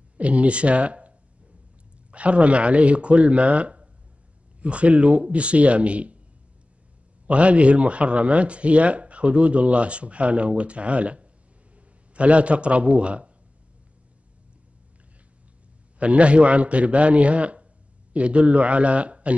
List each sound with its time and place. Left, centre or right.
0.2 s speech: right
7.2 s speech: right
16.0 s speech: right